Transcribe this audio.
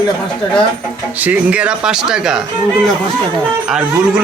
5 টাকা। সিঙ্গেরা 5 টাকা। গুলগুলা 5 টাকা। আর গুলগুলা।